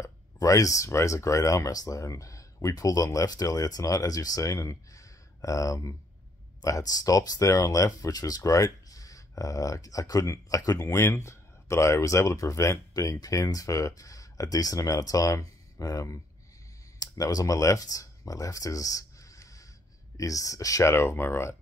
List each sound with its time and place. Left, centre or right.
0.0 s speech: left
10.9 s speech: left